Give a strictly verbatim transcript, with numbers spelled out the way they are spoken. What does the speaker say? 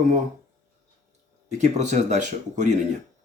Який процес далі укорінення?